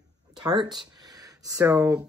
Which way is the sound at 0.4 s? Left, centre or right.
Centre.